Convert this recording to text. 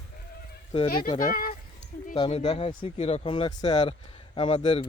তৈরি করে। তো আমি দেখাইছি কীরকম লাগছে। আর আমাদের।